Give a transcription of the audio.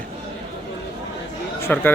সরকার।